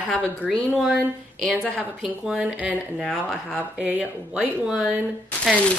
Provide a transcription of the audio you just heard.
I have a green one and I have a pink one, and now I have a white one. And